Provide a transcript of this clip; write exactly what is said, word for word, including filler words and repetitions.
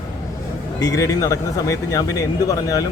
Degrading നടക്കുന്ന സമയത്ത് ഞാൻ പിന്നെ എന്ത് പറഞ്ഞാലും.